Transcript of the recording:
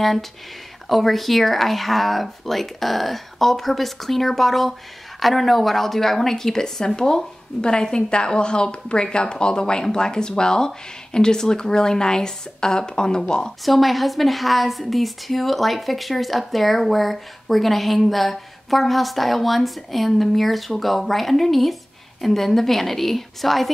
And over here I have like a all-purpose cleaner bottle. I don't know what I'll do. I want to keep it simple, but I think that will help break up all the white and black as well and just look really nice up on the wall. So my husband has these two light fixtures up there where we're gonna hang the farmhouse style ones, and the mirrors will go right underneath, and then the vanity. So I think